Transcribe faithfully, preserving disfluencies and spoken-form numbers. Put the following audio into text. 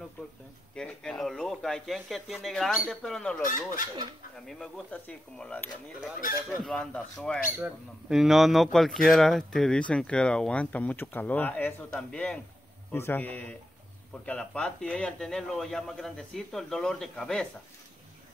Que, que lo luzca. Hay quien que tiene grande, pero no lo luce. A mí me gusta así como la Dianita, que a veces lo anda suelto. No. Y no, no cualquiera te dicen que lo aguanta mucho calor. Ah, eso también. Porque, porque a la Pati, ella al tenerlo ya más grandecito, el dolor de cabeza.